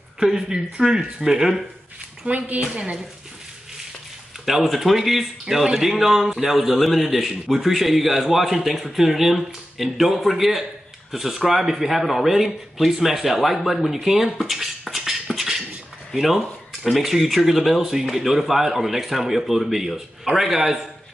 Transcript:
Tasty treats, man. Twinkies and the... That was the Twinkies, that was the Ding Dongs, and that was the limited edition. We appreciate you guys watching. Thanks for tuning in. And don't forget to subscribe if you haven't already. Please smash that like button when you can. You know, and make sure you trigger the bell so you can get notified on the next time we upload videos. All right, guys.